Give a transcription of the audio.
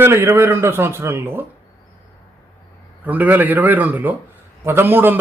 2022 సంవత్సరంలో 2022లో 1300.